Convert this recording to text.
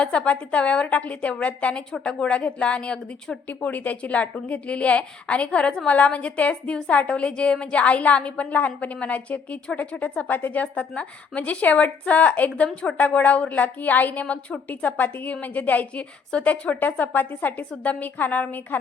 चपाती तव्यावर टाकली, तेवढ्यात त्याने छोटा गोळा घेतला आणि अगदी छोटी पोळी त्याची लाटून घेतलेली आहे. आणि खरंच मला म्हणजे तेच दिवस आठवले जे म्हणजे आईला आम्ही पण लहानपणी म्हणायचे की छोट्या छोट्या चपात्या ज्या असतात ना, म्हणजे शेवटचा एकदम छोटा गोळा उरला की आईने मग छोटी चपाती म्हणजे द्यायची. सो त्या छोट्या चपातीसाठी सुद्धा मी खाणार, मी खाणार.